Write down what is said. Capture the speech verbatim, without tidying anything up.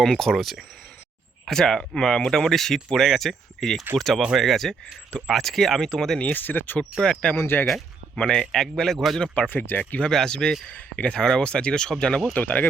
কম খরচে। আচ্ছা, মোটামুটি শীত পড়ে গেছে, এই যে কোট চাপা হয়ে গেছে। তো আজকে আমি তোমাদের নিয়ে এসেছি একটা ছোট্ট একটা এমন জায়গায়, মানে একবেলায় ঘোরার জন্য পারফেক্ট জায়গা। কীভাবে আসবে, এখানে থাকার ব্যবস্থা আছে, সব জানাবো। তবে তার আগে।